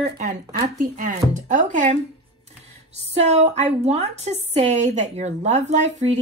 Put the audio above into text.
And at the end. Okay. So I want to say that your love life reading